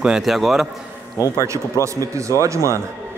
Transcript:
Até agora. Vamos partir pro próximo episódio, mano.